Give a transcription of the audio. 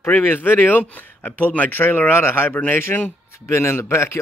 Previous video, I pulled my trailer out of hibernation. It's been in the backyard.